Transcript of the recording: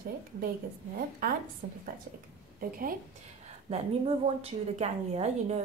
Vagus nerve and sympathetic. Okay, then we move on to the ganglia. You know